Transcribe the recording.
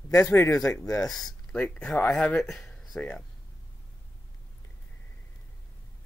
Best way to do is like this, like how I have it. So yeah.